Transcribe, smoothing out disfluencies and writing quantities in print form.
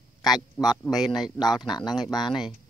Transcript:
កាច់បត់បែនឲ្យដល់ថ្នាក់ហ្នឹងឲ្យបានទេ។